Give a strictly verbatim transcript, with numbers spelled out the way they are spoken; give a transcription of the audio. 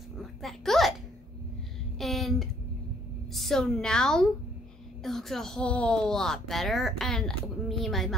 Look that good. And so now it looks a whole lot better, and me and my mom.